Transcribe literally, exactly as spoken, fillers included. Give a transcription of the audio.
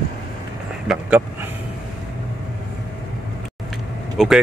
Đẳng cấp. Ok.